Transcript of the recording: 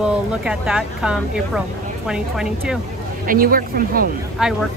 We'll look at that come April 2022. And you work from home? I work